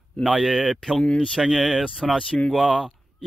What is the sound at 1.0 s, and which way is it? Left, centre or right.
Speech, left.